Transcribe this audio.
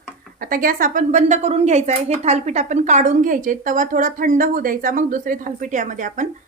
आता गॅस आपण बंद करून घ्यायचा आहे. हे थालपीठ आपण काढून घ्यायचे. तवा थोडा थंड होऊ द्यायचा, मग दुसरे थालपीठ यामध्ये आपण.